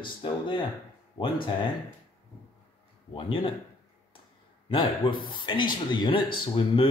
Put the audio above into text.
It's still there. 110, 1 unit. Now, we're finished with the units, so we move.